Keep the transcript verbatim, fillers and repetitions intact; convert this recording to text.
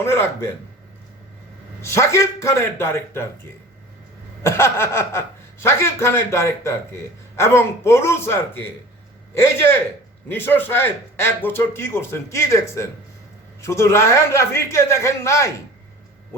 মনে রাখবেন, শাকিব খানের ডাইরেক্টরকে, শাকিব খানের ডাইরেক্টরকে এবং প্রডিউসারকে। এই যে নিশো সাহেব এক বছর কি করছেন, কি দেখছেন? শুধু রায়হান রাফিকে দেখেন নাই।